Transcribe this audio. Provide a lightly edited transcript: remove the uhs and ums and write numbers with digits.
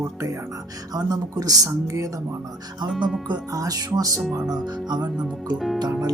കോട്ടയാണ്, അവൻ നമുക്കൊരു സങ്കേതമാണ്, അവൻ നമുക്ക് ആശ്വാസമാണ്, അവൻ നമുക്ക് തണൽ.